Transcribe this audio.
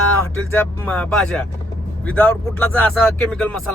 हॉटेलच्या भाज्या विदाऊट कुठलाच असा केमिकल मसाला.